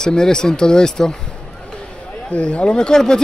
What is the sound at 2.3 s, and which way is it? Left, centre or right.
Speech, left.